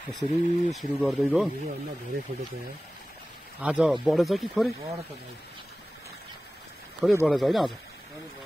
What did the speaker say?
यसरी सुरु गर्दै गयो। आज बढेछ कि थोरै? थोरै बढेछ होइन आज?